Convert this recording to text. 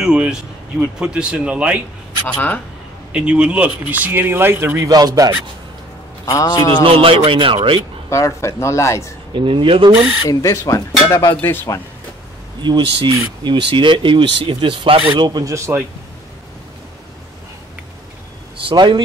Do is you would put this in the light, and you would look. If you see any light, the revalve's bad. See, there's no light right now, right? Perfect, no light. And then the other one? In this one. What about this one? You would see that, you would see if this flap was open just like slightly.